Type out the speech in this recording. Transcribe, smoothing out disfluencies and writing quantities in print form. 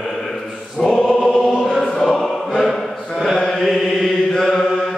Så det stoppe speider.